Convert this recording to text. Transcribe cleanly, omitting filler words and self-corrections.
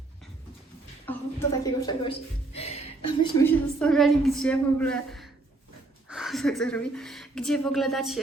O, do takiego czegoś. A myśmy się zastanawiali, gdzie w ogóle... Tak to robi? Gdzie w ogóle dać.